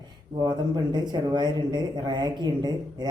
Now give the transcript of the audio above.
ഗോതമ്പുണ്ട്, ചെറുപയറുണ്ട്, റാഗിയുണ്ട്.